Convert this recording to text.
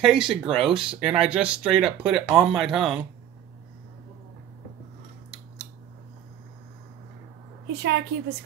Tasted gross, and I just straight up put it on my tongue. He's trying to keep his